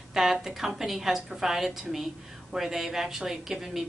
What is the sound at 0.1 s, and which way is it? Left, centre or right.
A woman's voice, centre.